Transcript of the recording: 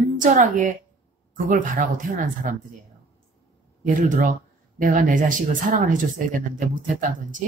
간절하게 그걸 바라고 태어난 사람들이에요. 예를 들어 내가 내 자식을 사랑을 해줬어야 되는데 못했다든지.